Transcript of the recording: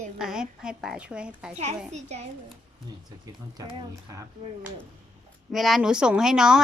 อ่ะให้ป๋าช่วยให้ป๋าช่วย Taxi driver. นี่สเก็ตต้องจับอย่างนี้ครับ เวลาหนูส่งให้น้อง